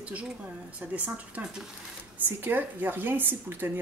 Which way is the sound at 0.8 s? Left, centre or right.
Right.